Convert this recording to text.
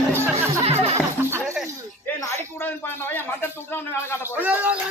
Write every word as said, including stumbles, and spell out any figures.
ஏய், நான் அடிக்க கூடாதுன்னு பாருங்க, என் மந்திரத்தை விட்டு தான் உன்னை வேலை காட்ட போறேன்.